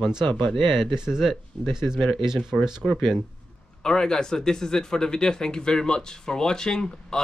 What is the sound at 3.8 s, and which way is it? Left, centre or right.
Speech, centre.